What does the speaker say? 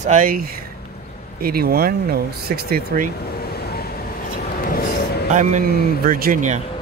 I-81, no, 63. I'm in Virginia.